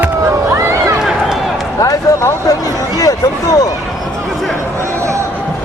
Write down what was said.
Nice mount 형님 유지 점수.